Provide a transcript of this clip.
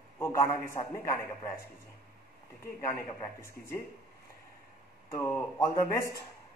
वो गाना के साथ में गाने का प्रयास कीजिए, ठीक है, गाने का प्रैक्टिस कीजिए। तो all the best.